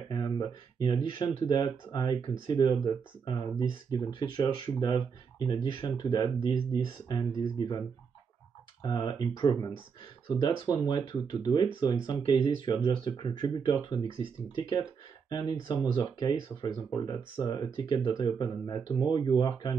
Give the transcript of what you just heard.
And in addition to that, I consider that this given feature should have, in addition to that, this, this, and this given improvements. So that's one way to do it. So in some cases, you are just a contributor to an existing ticket, and in some other case, so for example, that's a ticket that I opened on Matomo, you are kind